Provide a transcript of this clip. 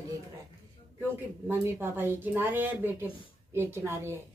देख रहा है, क्योंकि मम्मी पापा एक किनारे है, बेटे एक किनारे है।